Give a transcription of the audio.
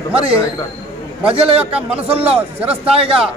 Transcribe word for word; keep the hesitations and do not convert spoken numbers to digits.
మరి ప్రజల యొక్క మనసుల్లో చిరస్థాయిగా.